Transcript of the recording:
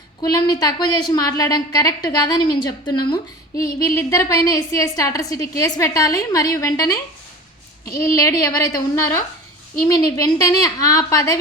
కులంని తక్కువ చేసి మాట్లాడడం కరెక్ట్ కాదని మేము చెప్తున్నాము. ఈ వీళ్ళిద్దరి పైన SC ST atrocity case పెట్టాలి. మరియు వెంటనే ఈ లేడీ ఎవరైతే ఉన్నారో ఈమెని వెంటనే ఆ పదవి.